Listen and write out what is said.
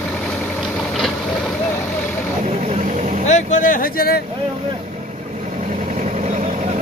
এই করে হয়েছে রে।